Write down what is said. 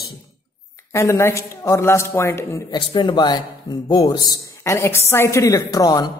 And the next or last point explained by Bohr's, an excited electron.